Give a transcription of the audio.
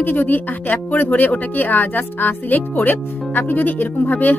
যদি ট্যাপ করে ধরে ওটাকে জাস্ট সিলেক্ট করে আপনি যদি এরকম ভাবে